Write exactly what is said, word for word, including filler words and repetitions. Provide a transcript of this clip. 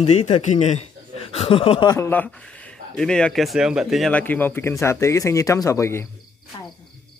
Di dagingnya. Allah. Ini ya guys ya, Mbak T-nya lagi mau bikin sate. Iki sing nyidam sapa iki?